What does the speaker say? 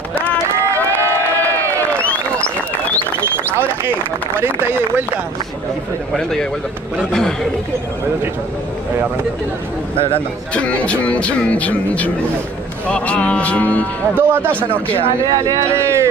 Ahora, 40 ida y vuelta. 40 ida y vuelta. 40 ida y vuelta. Dale, Holanda. Dos batallas nos quedan. Dale, dale, dale.